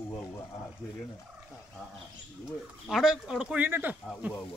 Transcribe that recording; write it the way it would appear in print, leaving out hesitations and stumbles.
അവിടെ കുഴിയുണ്ട് കേട്ടോ.